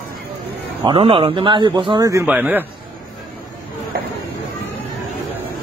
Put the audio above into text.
हटाउनु हटाउनु त्यो माथि बस्न नै दिनु भएन क्या।